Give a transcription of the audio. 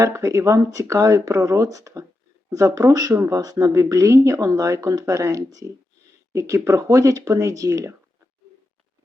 Церкви і вам цікаві пророцтва, запрошуємо вас на біблійні онлайн-конференції, які проходять по неділях.